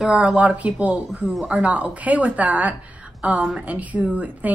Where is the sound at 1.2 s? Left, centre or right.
Centre.